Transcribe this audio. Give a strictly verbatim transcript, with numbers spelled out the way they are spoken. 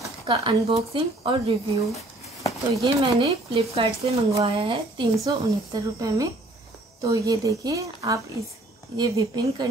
का अनबॉक्सिंग और रिव्यू। तो ये मैंने फ्लिपकार्ट से मंगवाया है तीन सौ उनहत्तर रुपये में। तो ये देखिए आप, इस ये विपिंग।